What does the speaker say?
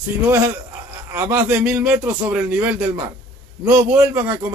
Si no es a más de 1000 metros sobre el nivel del mar. No vuelvan a comer.